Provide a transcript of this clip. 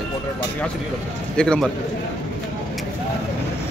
एक नंबर।